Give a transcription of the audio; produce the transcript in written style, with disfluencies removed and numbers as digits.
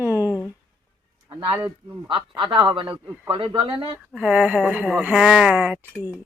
আর নাহলে ভাত সাদা হবে না, কলের জলে না। হ্যাঁ হ্যাঁ হ্যাঁ হ্যাঁ ঠিক।